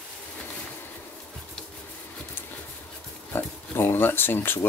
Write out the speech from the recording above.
All of that seemed to